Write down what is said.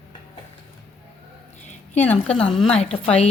ഇനി നമുക്ക് നന്നായിട്ട്.